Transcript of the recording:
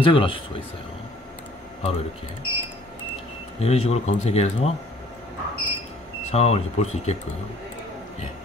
검색을 하실 수가 있어요. 바로 이렇게 이런 식으로 검색해서 상황을 이렇게 볼 수 있게끔. 예.